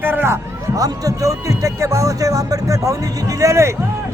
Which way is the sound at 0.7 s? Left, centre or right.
Right.